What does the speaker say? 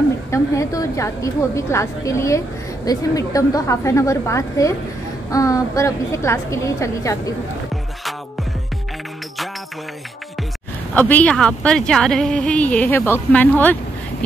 Mid term है तो जाती हूँ अभी क्लास के लिए। वैसे मिड टर्म तो half an hour बाद है, पर अभी से क्लास के लिए चली जाती हूँ। अभी यहाँ पर जा रहे हैं, ये है बर्कमैन हॉल।